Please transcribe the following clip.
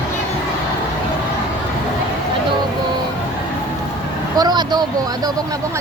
Adobo. Puro adobo. Adobong labong.